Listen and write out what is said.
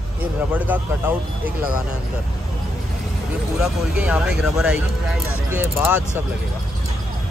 ये रबड़ का कटआउट एक लगाना है अंदर, ये पूरा खोल के यहाँ पे एक रबड़ आएगी, इसके बाद सब लगेगा।